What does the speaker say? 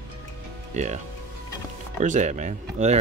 Yeah. Where's that, man? Oh, there.